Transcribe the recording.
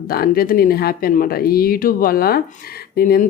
దానికైతే నేను హ్యాపీ అనమాట. ఈ యూట్యూబ్ వల్ల నేను.